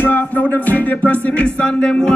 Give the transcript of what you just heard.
Now them see the precipice and them want.